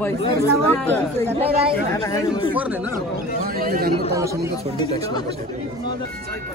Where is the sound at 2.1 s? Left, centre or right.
Centre.